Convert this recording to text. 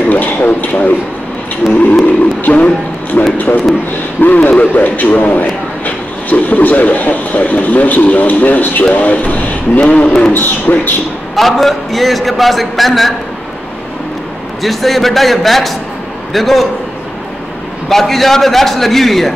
The whole plate. There we go, no problem. Now I let that dry. So put this over a hot plate and I've melted it on, now it's dried. Now I'm scratching. अब ये इसके पास एक pen है जिससे ये बेटा ये wax देखो, बाकी जगह पे वैक्स लगी हुई है।